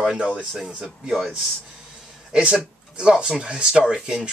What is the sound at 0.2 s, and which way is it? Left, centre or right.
Speech, right.